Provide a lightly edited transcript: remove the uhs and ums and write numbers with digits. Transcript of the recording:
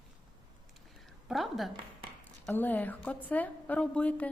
Правда? Легко це робити.